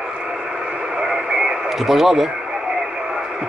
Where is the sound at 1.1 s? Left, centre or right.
Centre.